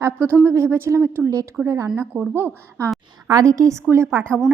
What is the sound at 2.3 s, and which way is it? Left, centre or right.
Speech, right.